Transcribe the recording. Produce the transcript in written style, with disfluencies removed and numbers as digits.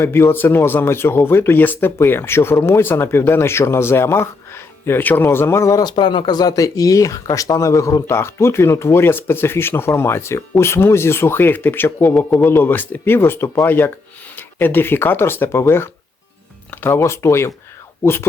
Біоценозами цього виду є степи, що формуються на південних чорноземах, зараз правильно казати, і каштанових ґрунтах. Тут він утворює специфічну формацію. У смузі сухих типчаково-ковилових степів виступає як едифікатор степових травостоїв. У